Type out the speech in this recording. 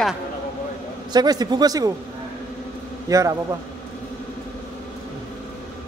Sing wis dibungkus iku. Ya ora apa-apa.